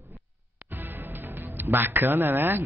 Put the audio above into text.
Bacana, né?